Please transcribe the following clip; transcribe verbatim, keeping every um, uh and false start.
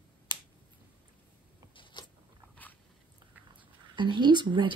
And he's ready.